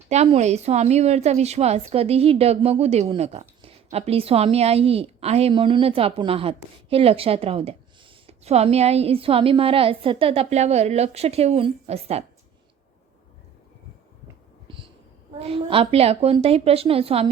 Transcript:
त्यामुळे स्वामीवरचा विश्वास कधीही डगमगू देऊ नका. आपली स्वामी आई आहे म्हणूनच आपण आहात हे लक्षात राहू द्या. स्वामी महाराज सतत आपल्यावर लक्ष ठेवून असतात. आपल्या कोणताही प्रश्न स्वामी.